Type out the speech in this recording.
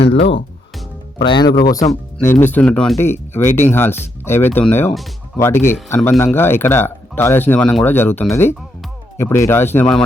లో ప్రయాణికుల కోసం నిర్మిస్తున్నటువంటి వెయిటింగ్ హాల్స్ ఏవైతే ఉన్నాయో వాటికి అనుబంధంగా ఇక్కడ టాయిలెట్స్ నిర్మాణం కూడా జరుగుతున్నది. ఇప్పుడు ఈ టాయిలెట్స్ నిర్మాణం.